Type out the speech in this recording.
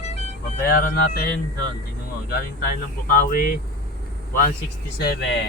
Babayaran natin doon. Tingnan mo, galing tayo ng Bocaue, 167.